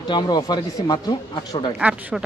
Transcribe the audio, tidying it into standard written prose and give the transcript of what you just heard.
এটা আমরা অফারে দিচ্ছি মাত্র 800 টাকা। 800।